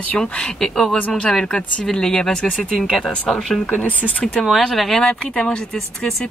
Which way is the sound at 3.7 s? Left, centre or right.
Left.